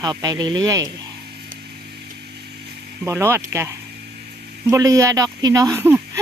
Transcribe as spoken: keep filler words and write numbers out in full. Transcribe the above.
เข้าไปเรื่อยๆบ่รอดกะ บ่เรือดอกพี่น้อง